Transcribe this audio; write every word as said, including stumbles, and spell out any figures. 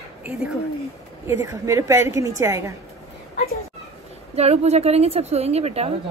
ये देखो, ये देखो मेरे पैर के नीचे आएगा। अच्छा झाड़ू पोछा करेंगे, सब सोएंगे बेटा।